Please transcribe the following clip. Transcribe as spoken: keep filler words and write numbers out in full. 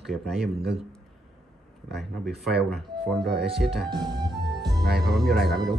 Kịp nãy giờ mình ngưng. Đây, nó bị fail nè, folder exit nè. Đây, phải bấm vô đây lại mới đúng.